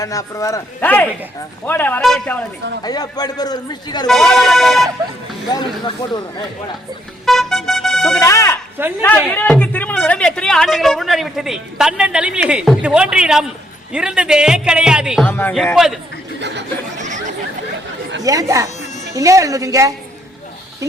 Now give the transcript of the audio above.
நான் அப்புறம் வரேன். டேய், போட வரவே தேவையில்லை. ஐயா போயிட்டு பேர் ஒரு மிஸ்டிக்காரு நான் போட்டு விடுறேன். சுகுணா, நாம் இருவருக்கு திருமணம் நடந்து எத்தனையோ ஆண்டுகள் உருண்டாடி விட்டது. தன்னன் தனிமையில் இது ஒன்றி நாம் இருந்ததே கிடையாது. ஆமாங்க. இப்போது ஏங்க என்ன எழுதுங்க?